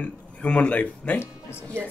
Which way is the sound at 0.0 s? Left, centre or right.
Left.